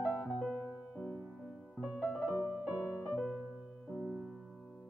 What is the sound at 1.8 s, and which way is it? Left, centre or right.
Piano, right.